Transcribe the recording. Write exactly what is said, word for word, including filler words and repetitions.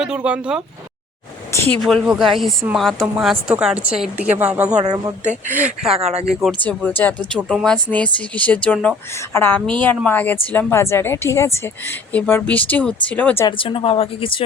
দুর্গন্ধ। কি বলবো গাইস, মা তো মাছ তো কাটছে, এর দিকে বাবা ঘরের মধ্যে রাগারাগি করছে, বলছে এত ছোটো মাছ নিয়ে এসেছিস কিসের জন্য। আর আমি আর মা গেছিলাম বাজারে, ঠিক আছে। এবার বৃষ্টি হচ্ছিলো, যার জন্য বাবাকে কিছু।